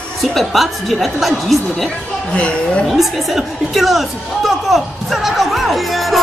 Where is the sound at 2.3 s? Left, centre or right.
Centre.